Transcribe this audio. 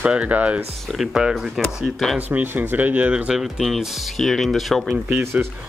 Repair guys, repairs, you can see transmissions, radiators, everything is here in the shop in pieces.